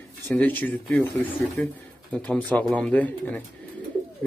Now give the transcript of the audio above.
İçində iki cütdür, yoxsa üç cütdür. Tam sağlamdır. Yəni.